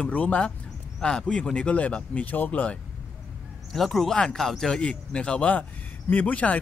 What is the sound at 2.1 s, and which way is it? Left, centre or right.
Speech, left.